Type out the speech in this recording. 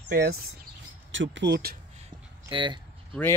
Space to put a rare.